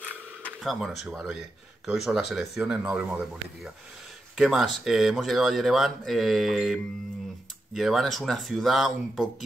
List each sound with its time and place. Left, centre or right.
0.7 s speech: centre
2.6 s speech: right
4.4 s speech: centre